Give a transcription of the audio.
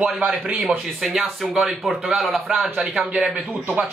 Può arrivare primo, ci segnasse un gol il Portogallo, la Francia, ricambierebbe tutto. Qua.